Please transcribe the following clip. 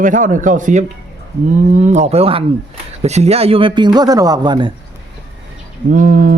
แม่เฒ่านี่ 90 ออกไปว่าหั่นก็สิเหลืออายุแม่ปิงตัวท่านออกบัดนี้